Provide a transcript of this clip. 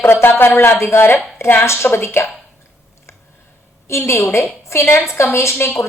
പുറത്താക്കാനുള്ള അധികാരം രാഷ്ട്രപതിക്കാണ്. ഇന്ത്യയുടെ ഫിനാൻസ് കമ്മീഷനെ കുറിച്ച്.